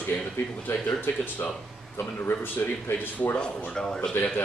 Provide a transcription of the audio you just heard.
Game, the people can take their ticket stub, come into River City and pay just $4. $4. But they have to